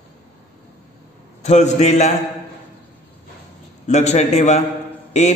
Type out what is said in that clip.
थर्सडेला. लक्षात ठेवा. ए.